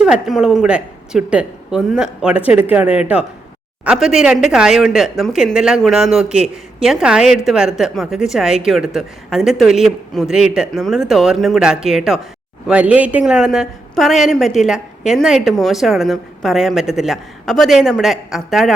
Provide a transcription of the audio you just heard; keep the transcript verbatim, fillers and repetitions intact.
വറ്റമുളകും കൂടെ ചുട്ട് ഒന്ന് ഉടച്ചെടുക്കുകയാണ് കേട്ടോ. അപ്പോൾ ഇതേ രണ്ട് കായ കൊണ്ട് നമുക്ക് എന്തെല്ലാം ഗുണമെന്ന് നോക്കി. ഞാൻ കായ എടുത്ത് വറുത്ത് മക്കൾക്ക് ചായക്ക് കൊടുത്തു. അതിന്റെ തൊലിയും മുതിരയിട്ട് നമ്മളൊരു തോരനും കൂടെ ആക്കി കേട്ടോ. വലിയ ഐറ്റങ്ങളാണെന്ന് പറയാനും പറ്റില്ല, എന്നായിട്ട് മോശമാണെന്നും പറയാൻ പറ്റത്തില്ല. അപ്പോൾ അതേ നമ്മുടെ അത്താഴ.